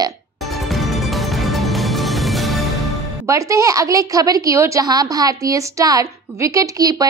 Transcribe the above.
बढ़ते हैं अगले खबर की ओर, जहां भारतीय star wicket keeper